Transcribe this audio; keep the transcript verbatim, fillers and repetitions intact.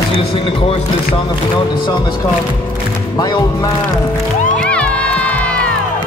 You to sing the chorus of this song if you know it. The song is called My Old Man. Yeah!